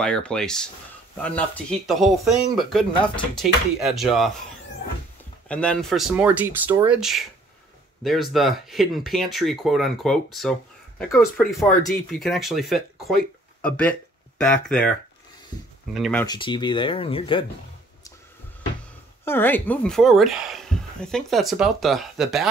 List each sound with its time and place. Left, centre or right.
0.0 s speech: centre
5.5 s speech: centre
19.2 s speech: centre